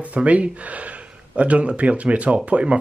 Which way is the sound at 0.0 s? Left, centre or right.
Right.